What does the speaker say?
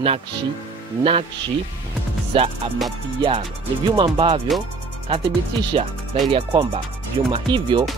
Nakshi za amapiano. Ni vyuma ambavyo kathibitisha dhahiri ya kwamba vyuma hivyo.